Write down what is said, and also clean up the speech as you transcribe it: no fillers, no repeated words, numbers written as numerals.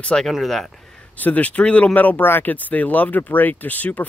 Looks like under that. So there's three little metal brackets. They love to break. They're super